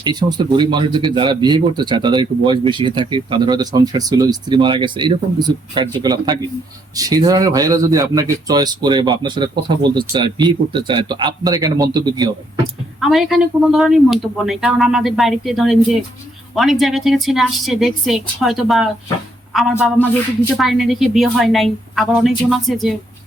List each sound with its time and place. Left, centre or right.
0.0 s speech: centre
13.0 s speech: centre
20.6 s speech: centre